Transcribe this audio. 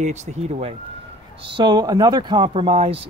The heat away. So another compromise